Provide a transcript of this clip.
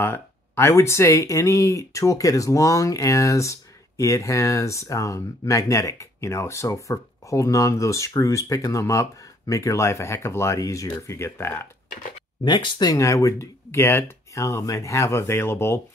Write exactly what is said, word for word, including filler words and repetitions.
Uh, I would say any toolkit, as long as it has um, magnetic, you know, so for holding on to those screws, picking them up, make your life a heck of a lot easier if you get that. Next thing I would get um, and have available